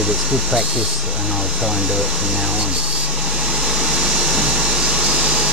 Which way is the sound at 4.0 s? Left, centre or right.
Centre.